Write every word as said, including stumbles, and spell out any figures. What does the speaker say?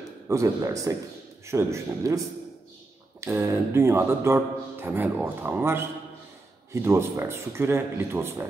Özetlersek şöyle düşünebiliriz. Ee, dünyada dört temel ortam var. Hidrosfer, su küre, litosfer,